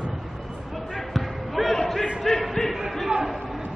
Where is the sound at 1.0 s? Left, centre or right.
Centre.